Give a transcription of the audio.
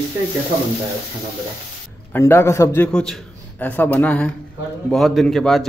देखते हैं कैसा बनता है खाना मेरा। अंडा का सब्जी कुछ ऐसा बना है, बहुत दिन के बाद।